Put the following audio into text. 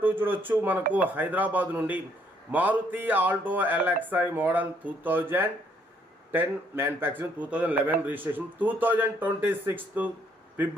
చూడొచ్చు, మనకు హైదరాబాద్ నుండి Maruti Alto LXi model, 2010 manufacturing, 2011 registration, 2026.